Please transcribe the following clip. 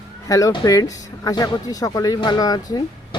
Hello friends, আশা করছি সকলেই ভালো আছেন।